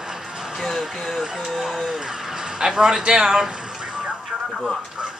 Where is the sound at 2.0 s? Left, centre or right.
Centre.